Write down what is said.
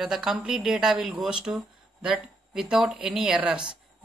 The complete data will goes to that without any errors.